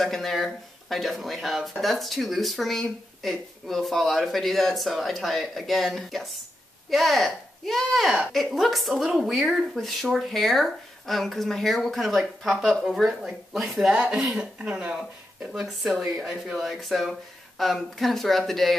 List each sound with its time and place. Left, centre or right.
0.0 s speech: centre
15.5 s speech: centre